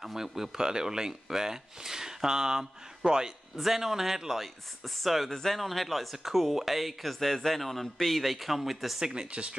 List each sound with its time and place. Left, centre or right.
0.0 s speech: centre
3.5 s speech: centre
5.3 s speech: centre
5.6 s speech: centre
9.0 s speech: centre